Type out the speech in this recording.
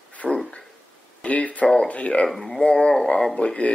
fruit. He felt he had a moral obligation.